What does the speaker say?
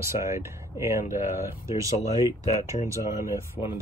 Side, and there's a light that turns on if one of